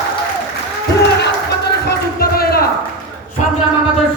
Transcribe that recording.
পুরো রাজপথের সহযোদ্ধা ভাইয়েরা, সংগ্রাম আমাদের।